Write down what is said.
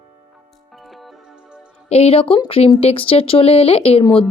এই রকম cream texture চলে এলে এর মধ্যে